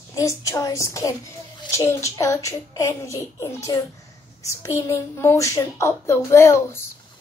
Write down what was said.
This choice can change electric energy into spinning motion of the wheels.